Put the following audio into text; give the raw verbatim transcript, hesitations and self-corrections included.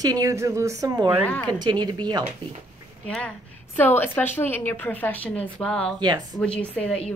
Continue to lose some more Yeah. and continue to be healthy. Yeah. So especially in your profession as well. Yes. Would you say that you